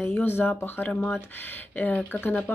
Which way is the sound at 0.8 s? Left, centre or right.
Left.